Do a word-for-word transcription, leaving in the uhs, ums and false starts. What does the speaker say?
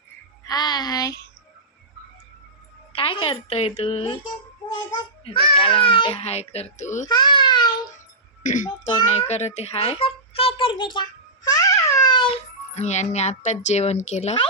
हाय, काय करतोय तू? त्याला म्हणते हाय कर तू, तो नाही करत आहे हाय. यांनी आत्ताच जेवण केलं.